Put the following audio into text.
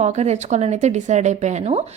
Walker తెచ్చుకోవాలని అయితే decide అయిపోయాను.